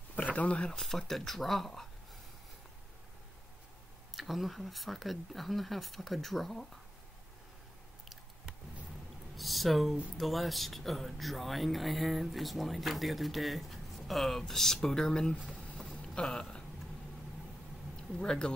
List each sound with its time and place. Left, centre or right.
0.3 s speech: left
0.7 s speech: centre
4.1 s speech: centre
9.4 s speech: centre
16.2 s a sound: centre
17.9 s speech: centre